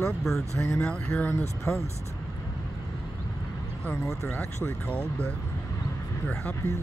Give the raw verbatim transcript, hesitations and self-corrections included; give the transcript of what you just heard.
Lovebirds hanging out here on this post. I don't know what they're actually called, but they're happy.